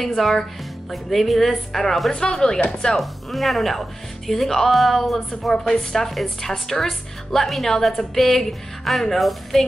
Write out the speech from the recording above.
Things are like maybe this, I don't know, but it smells really good. So I don't know. Do you think all of Sephora Play stuff is testers? Let me know. That's a big, I don't know, thing.